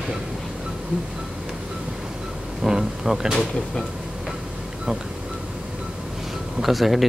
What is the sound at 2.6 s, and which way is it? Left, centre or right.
Speech, centre.